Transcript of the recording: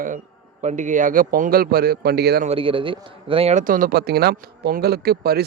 பண்டிகையாக பொங்கல் பண்டிகை தான் வருகிறது. இதனை அடுத்து வந்து பார்த்திங்கன்னா பொங்கலுக்கு பரிசு.